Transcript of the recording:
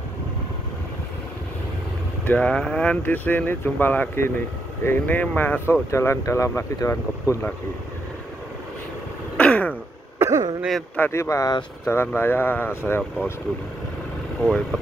Dan di sini jumpa lagi nih. Ini masuk jalan dalam lagi, jalan kebun lagi. Ini tadi pas jalan raya saya pause dulu. Oh,